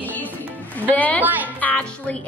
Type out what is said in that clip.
This actually